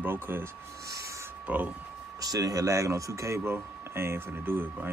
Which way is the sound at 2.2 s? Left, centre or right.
Right.